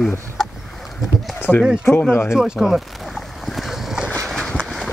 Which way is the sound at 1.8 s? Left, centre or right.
Left.